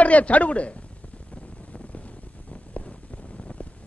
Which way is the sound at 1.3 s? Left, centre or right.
Left.